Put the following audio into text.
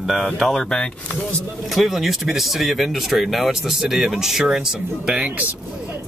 Dollar Bank. Cleveland used to be the city of industry. Now it's the city of insurance and banks.